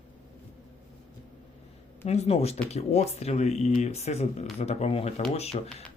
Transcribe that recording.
Ну, знову ж таки, обстріли і все за допомогою того, що